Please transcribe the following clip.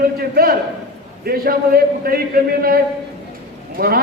दर देशामध्ये कुठेही कमी नाहीत.